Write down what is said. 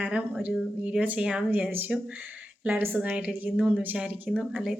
ഒരു വീഡിയോ ചെയ്യാമെന്ന് വിചാരിച്ചു. എല്ലാവരും സുഖമായിട്ടിരിക്കുന്നു എന്ന് വിചാരിക്കുന്നു, അല്ലേ?